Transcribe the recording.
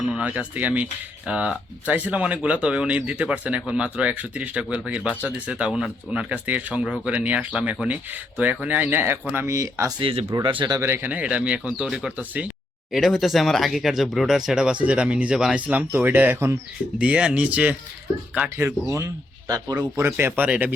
ওনার কাছ থেকে আমি চাইছিলাম অনেকগুলা, তবে উনি দিতে পারছেন এখন মাত্র 130টা কোয়েল পাখির বাচ্চা দিছে। তা ওনার কাছ থেকে সংগ্রহ করে নিয়ে আসলাম এখনই। তো এখনই আইনা এখন আমি আসি যে ব্রোডার সেট আপের এখানে, এটা আমি এখন তৈরি করতেছি। এটা হইতেছে আমার আগেকার যে ব্রোডার সেট আছে, যেটা আমি নিজে বানাইছিলাম। তো এটা এখন দিয়ে নিচে কাঠের গুণ, তারপরে উপরে পেপার, এটা।